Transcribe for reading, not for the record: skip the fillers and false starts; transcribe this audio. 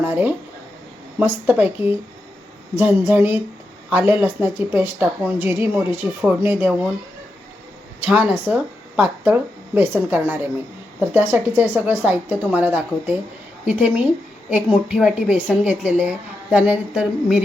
आहे मस्तपैकी झणझणीत आले लसणाची पेस्ट टाकून, जिरी मोहरीची फोडणी देऊन छान असं पातळ बेसन करणार आहे मी. तर त्यासाठीचं हे सगळं साहित्य तुम्हाला दाखवते. इथे मी एक मोठी वाटी बेसन घेतलेले आहे. त्यानंतर मिरी.